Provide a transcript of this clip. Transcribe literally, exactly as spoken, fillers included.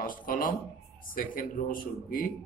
First column, second row should be.